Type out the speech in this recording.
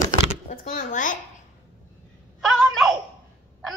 What's going on? What? Follow me!